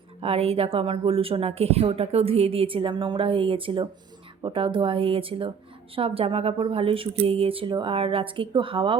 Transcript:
আর এই দেখো আমার গোলু সোনাকে, ওটাকেও ধুয়ে দিয়েছিলাম, নোংরা হয়ে গেছিলো, ওটাও ধোয়া হয়ে গেছিলো। সব জামা কাপড় ভালোই শুকিয়ে গিয়েছিলো। আর আজকে একটু হাওয়াও।